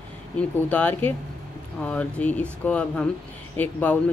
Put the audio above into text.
इनको उतार के और जी इसको अब हम एक बाउल में।